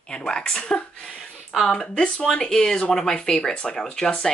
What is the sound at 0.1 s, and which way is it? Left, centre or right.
Speech, centre.